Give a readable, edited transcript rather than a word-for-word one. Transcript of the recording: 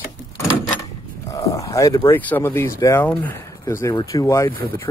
I had to break some of these down because they were too wide for the